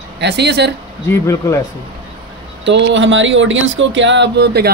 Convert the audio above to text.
ऐसे ही है सर? जी, बिल्कुल ऐसे। तो हमारी ऑडियंस को क्या आप पैगाम